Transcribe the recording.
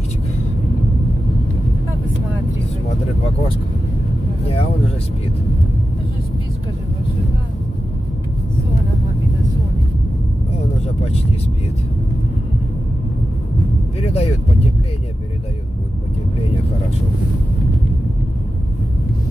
А посмотри. Смотрит в окошко. Не, он уже спит. Уже спит, скажи, ваша. Сона, мамина, сон. Он уже почти спит. Передают потепление, передают, будет потепление, хорошо.